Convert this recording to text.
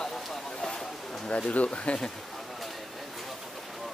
Mangga dulu.